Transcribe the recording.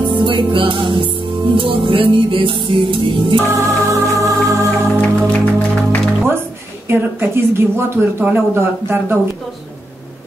Vaikams duok ramybės ir vilties. Ir kad jis gyvuotų ir toliau dar daug.